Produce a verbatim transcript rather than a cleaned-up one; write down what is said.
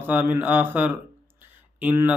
मक़ामिन आखर। इन्न।